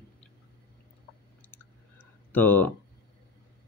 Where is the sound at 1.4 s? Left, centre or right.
Centre.